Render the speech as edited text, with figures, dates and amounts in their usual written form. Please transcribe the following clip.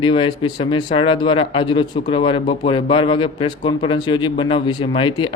DYSP Sameer Sarda દ્વારા આજરોજ શુક્રવારે બપોરે 12 વાગે પ્રેસ કોન્ફરન્સ યોજી બનાવ વિશે માહિતી.